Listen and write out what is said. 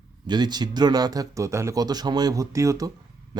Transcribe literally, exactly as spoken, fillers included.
যদি ছিদ্র না থাকতো তাহলে কত সময়ে ভর্তি হতো?